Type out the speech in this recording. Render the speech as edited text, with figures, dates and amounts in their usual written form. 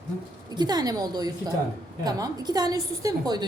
İki tane mi oldu o yufka? İki tane. Evet. Tamam. İki tane üst üste mi koydun?